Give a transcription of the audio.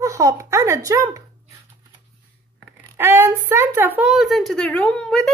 A hop and a jump. And Santa falls into the room with a